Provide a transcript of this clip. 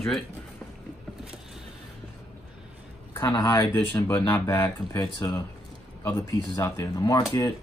Kind of high edition, but not bad compared to other pieces out there in the market.